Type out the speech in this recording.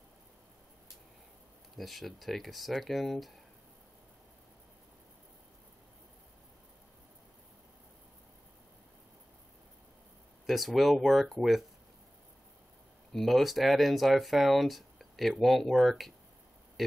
This should take a second. This will work with most add-ins I've found. It won't work if